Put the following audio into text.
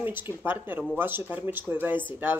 Karmičkim partnerom u vašoj karmičkoj vezi, da.